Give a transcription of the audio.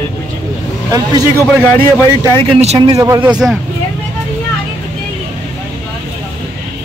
LPG के ऊपर गाड़ी है भाई, टायर कंडीशन भी ज़बरदस्त है।